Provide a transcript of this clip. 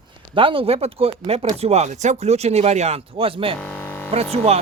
В даному випадку ми працювали. Це включений варіант. Ось ми працювали.